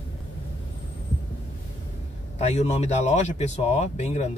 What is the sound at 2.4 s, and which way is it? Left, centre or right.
Speech, left.